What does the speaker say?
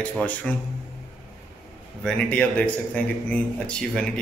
Washroom, vanity आप देख सकते हैं कितनी अच्छी वैनिटी।